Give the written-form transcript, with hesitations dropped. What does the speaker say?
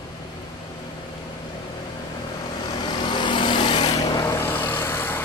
(no speech)